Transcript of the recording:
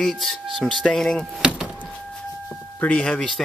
Some staining, pretty heavy staining.